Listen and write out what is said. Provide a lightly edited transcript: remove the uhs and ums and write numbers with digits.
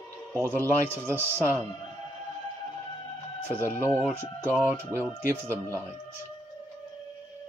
or the light of the sun, for the Lord God will give them light.